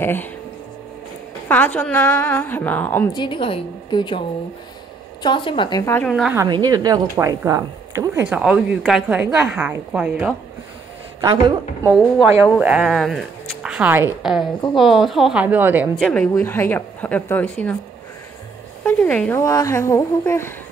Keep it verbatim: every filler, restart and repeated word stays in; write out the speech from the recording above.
花樽啦，係嘛？我唔知呢個係叫做裝飾物定花樽啦。下面呢度都有個櫃㗎。咁其實我預計佢係應該係鞋櫃咯，但係佢冇話有誒、呃、鞋誒嗰、呃嗰個拖鞋俾我哋，唔知係咪會喺入入到去先咯。跟住嚟到啊，係好好嘅。